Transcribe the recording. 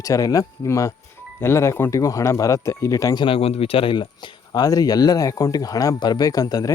ವಿಚಾರ ಇಲ್ಲ, ನಿಮ್ಮ ಎಲ್ಲರ ಅಕೌಂಟಿಗೂ ಹಣ ಬರುತ್ತೆ, ಇಲ್ಲಿ ಟೆನ್ಷನ್ ಆಗುವಂಥ ವಿಚಾರ ಇಲ್ಲ. ಆದರೆ ಎಲ್ಲರ ಅಕೌಂಟಿಗೆ ಹಣ ಬರಬೇಕಂತಂದರೆ.